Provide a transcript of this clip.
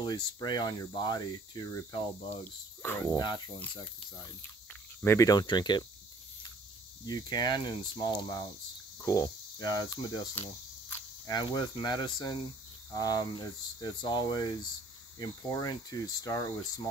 Spray on your body to repel bugs for a natural insecticide. Maybe don't drink it. You can in small amounts. Cool. Yeah, it's medicinal. And with medicine, it's always important to start with small.